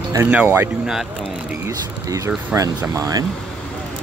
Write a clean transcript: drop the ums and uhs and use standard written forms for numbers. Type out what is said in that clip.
And no, I do not own these. These are friends of mine.